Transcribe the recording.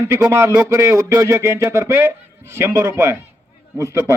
कुमार लोकरे उद्योजक यांच्यातर्फे 100 रुपये. मुस्तफा.